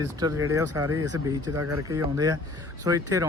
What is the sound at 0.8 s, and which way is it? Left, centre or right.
Speech, right.